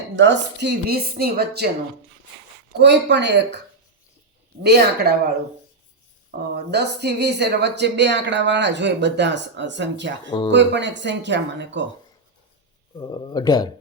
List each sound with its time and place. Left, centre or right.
0.2 s speech: right
2.7 s speech: right
4.6 s speech: right
6.3 s speech: right
13.0 s speech: centre